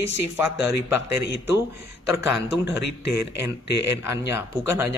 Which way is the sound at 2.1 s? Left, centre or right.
Centre.